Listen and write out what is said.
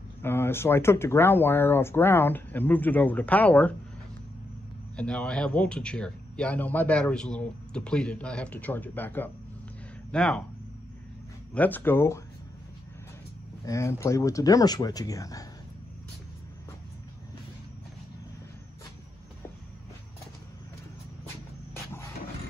So I took the ground wire off ground and moved it over to power, and now I have voltage here. Yeah, I know my battery's a little depleted. I have to charge it back up. Now, let's go and play with the dimmer switch again.